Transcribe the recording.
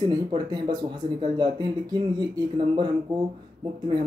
नहीं पढ़ते हैं, बस वहाँ से निकल जाते हैं। लेकिन ये एक नंबर हमको मुफ्त में।